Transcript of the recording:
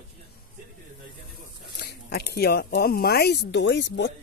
Aqui, ó, ó, mais dois botões.